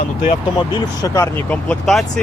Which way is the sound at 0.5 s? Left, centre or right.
Centre.